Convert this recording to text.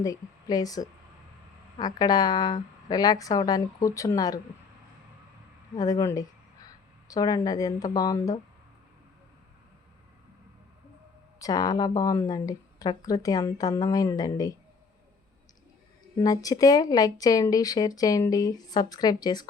Place. అక్కడ relax అవ్వడానికి కూర్చున్నారు. అదిగోండి చూడండి, అది ఎంత బాగుందో, చాలా బాగుందండి. ప్రకృతి అంత అందమైందండి. నచ్చితే లైక్ చేయండి, షేర్ చేయండి, సబ్స్క్రైబ్ చేసుకోండి.